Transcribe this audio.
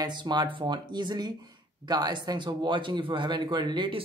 Smartphone easily. Guys, thanks for watching. If you have any query related